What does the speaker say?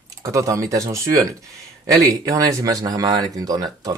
Katsotaan, mitä se on syönyt. Eli ihan ensimmäisenä mä äänitin ton.